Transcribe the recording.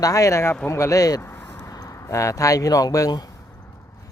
ได้นะครับ ผมก็เลย ถ่ายพี่น้องเบิง